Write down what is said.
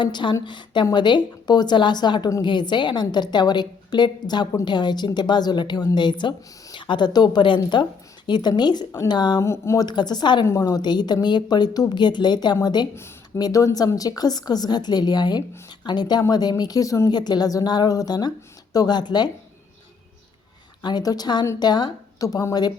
छान त्यामध्ये पोहोचला असं हटून घ्यायचं आहे. नंतर त्यावर एक प्लेट झाकून ठेवायची आणि ते बाजूला ठेवून द्यायचं. आता तोपर्यंत इथं मी मोदकाचं सारण बनवते. इथं मी एक पळी तूप घेतलं आहे, त्यामध्ये मी 2 चमचे खसखस घातलेली आहे आणि त्यामध्ये मी खिसून घेतलेला जो नारळ होता ना तो घातला आहे आणि तो छान त्या तुपामध्ये.